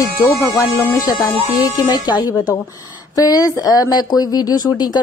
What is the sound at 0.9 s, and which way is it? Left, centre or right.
Speech, left.